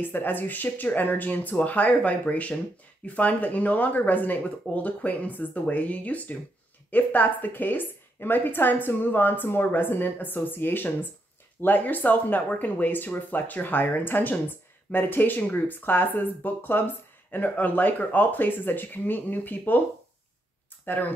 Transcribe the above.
That as you shift your energy into a higher vibration, you find that you no longer resonate with old acquaintances the way you used to. If that's the case, it might be time to move on to more resonant associations. Let yourself network in ways to reflect your higher intentions. Meditation groups, classes, book clubs, and alike are all places that you can meet new people that are